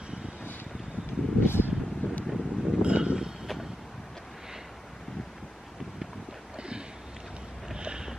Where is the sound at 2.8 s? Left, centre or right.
Right.